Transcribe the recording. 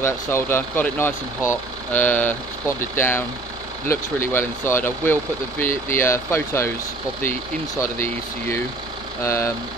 That solder, got it nice and hot, it's bonded down, looks really well inside. I will put the photos of the inside of the ECU.